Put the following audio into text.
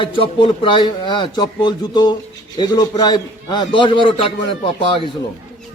চপ্পল প্রায়, চপ্পল জুতো এগুলো প্রায় 10-12 টাকা মানে পাওয়া গেছিল।